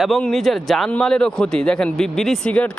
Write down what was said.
এবং নিজের জানমালেরও ক্ষতি। দেখেন, বিড়ি সিগারেট।